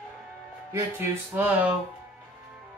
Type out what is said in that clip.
You're too slow.